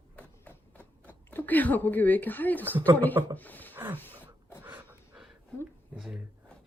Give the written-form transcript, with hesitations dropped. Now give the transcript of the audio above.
토끼야, 거기 왜 이렇게 하얘졌어, 털이? 이제.